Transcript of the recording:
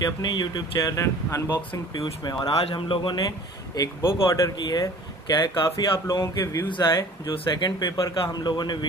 अपने YouTube channel unboxing Piyush में। और आज हम लोगों ने एक बुक ऑर्डर की है। क्या है, काफ़ी आप लोगों के व्यूज़ आए जो सेकंड पेपर का हम लोगों ने।